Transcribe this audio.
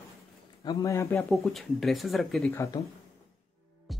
अब मैं यहाँ पे आपको कुछ ड्रेसेस रख के दिखाता हूँ।